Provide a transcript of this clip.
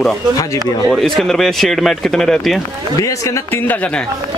पूरा। हाँ जी भैया। और इसके अंदर भैया शेड मैट कितने रहती है? भैया इसके अंदर 3 दर्जन है।